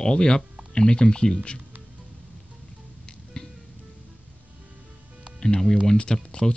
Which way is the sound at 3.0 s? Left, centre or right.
Centre.